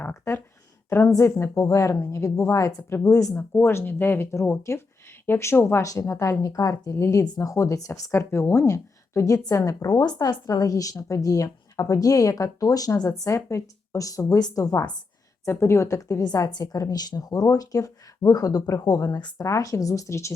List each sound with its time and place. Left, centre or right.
0.3 s a woman's voice: left
0.9 s a woman's voice: left
1.2 s a woman's voice: left
3.3 s a woman's voice: left
6.9 s a woman's voice: left
8.1 s a woman's voice: left
14.3 s a woman's voice: left
15.4 s a woman's voice: left
16.2 s a woman's voice: left